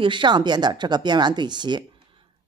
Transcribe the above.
上边的这个边缘对齐。